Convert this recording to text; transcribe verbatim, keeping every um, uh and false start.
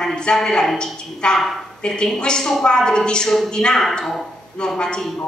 Analizzarne la legittimità, perché in questo quadro disordinato normativo.